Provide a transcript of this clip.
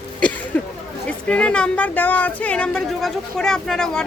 স্ক্রিনে নাম্বার দেওয়া আছে, এই নাম্বারে যোগাযোগ করে আপনারা।